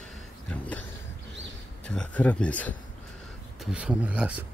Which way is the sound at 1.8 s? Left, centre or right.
Centre.